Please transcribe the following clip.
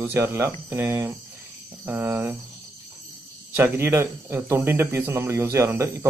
Use ചെയ്യാറില്ല. പിന്നെ ചകിരിയുടെ തൊണ്ടിന്റെ പീസും നമ്മൾ യൂസ് ചെയ്യാറുണ്ട്. ഇപ്പോൾ.